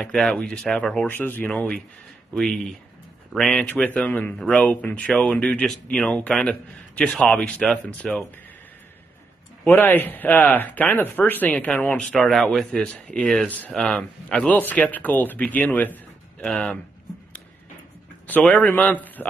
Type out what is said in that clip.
Like that. We just have our horses, you know, we ranch with them and rope and show and do just, you know, kind of just hobby stuff. And so what I kind of the first thing I kind of want to start out with is I was a little skeptical to begin with. So every month